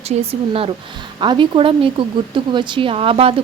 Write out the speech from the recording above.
చేసి ఉన్నారు. అవి కూడా మీకు గుర్తుకు వచ్చి ఆ బాధ.